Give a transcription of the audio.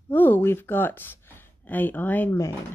Oh, we've got a Iron Man.